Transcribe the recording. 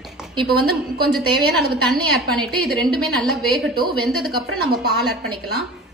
இப்போ வந்து கொஞ்சம் தேவையான அளவு தண்ணி ஆட் பண்ணிட்டு இது ரெண்டுமே நல்லா வேகட்டும். வெந்ததுக்கு அப்புறம் நம்ம பால் ஆட் பண்ணிக்கலாம்.